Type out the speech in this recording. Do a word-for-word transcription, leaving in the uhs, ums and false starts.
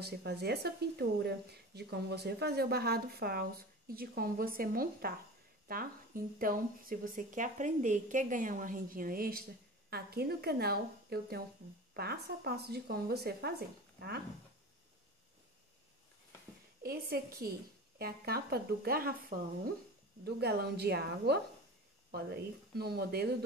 Você fazer essa pintura, de como você fazer o barrado falso e de como você montar, tá? Então, se você quer aprender, quer ganhar uma rendinha extra, aqui no canal eu tenho um passo a passo de como você fazer, tá? Esse aqui é a capa do garrafão, do galão de água, olha aí, no modelo do